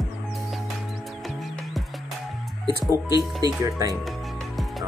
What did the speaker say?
It's okay to take your time.